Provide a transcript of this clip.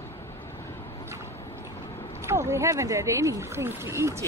Oh, we haven't had anything to eat.